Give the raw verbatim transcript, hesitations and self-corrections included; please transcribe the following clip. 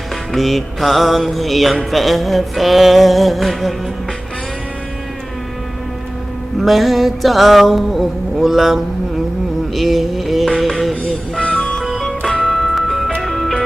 หลีกทางให้อย่างแฟร์แฟร์ แม้เจ้า ลำเอียง